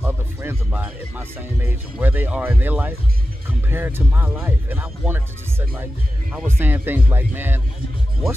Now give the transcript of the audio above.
Other friends of mine at my same age and where they are in their life compared to my life. And I wanted to just say, like, I was saying things like, man, what's